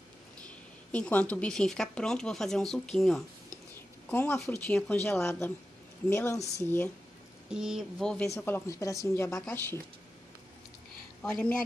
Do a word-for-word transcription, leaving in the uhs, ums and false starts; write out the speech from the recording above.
Enquanto o bifinho fica pronto, vou fazer um suquinho, ó. Com a frutinha congelada, melancia. E vou ver se eu coloco uns pedacinhos de abacaxi. Olha minha